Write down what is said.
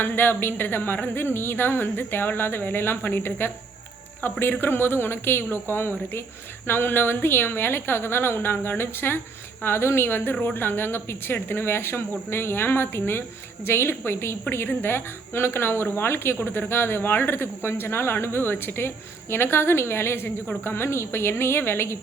வந்த அப்படின்றத மறந்து நீ தான் வந்து தேவையில்லாத வேலையெல்லாம் பண்ணிகிட்ருக்க. அப்படி இருக்கிறம்போது உனக்கே இவ்வளோ கோவம் வருதே. நான் உன்னை வந்து என் வேலைக்காக தான் நான் உன்னை அங்கே அனுப்பிச்சேன். அதுவும் நீ வந்து ரோட்டில் அங்கங்கே பிச்சை எடுத்துன்னு வேஷம் போட்டுன்னு ஏமாத்தின்னு ஜெயிலுக்கு போயிட்டு இப்படி இருந்த. உனக்கு நான் ஒரு வாழ்க்கையை கொடுத்துருக்கேன். அதை வாழ்கிறதுக்கு கொஞ்ச நாள் அனுபவிச்சுட்டு எனக்காக நீ வேலையை செஞ்சு கொடுக்காம நீ இப்போ என்னையே வேலைக்கு.